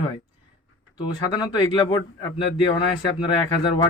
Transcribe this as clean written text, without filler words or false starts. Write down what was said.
হয়। তো সাধারণত এগুলা বোর্ড আপনার দিয়ে অনায়াসে আপনারা 1000 ওয়াট।